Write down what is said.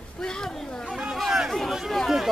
Pojechałem na.